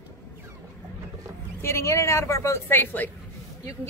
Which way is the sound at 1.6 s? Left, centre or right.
Left.